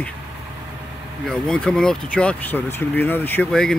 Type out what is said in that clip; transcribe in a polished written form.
We got one coming off the truck, so there's going to be another shit wagon.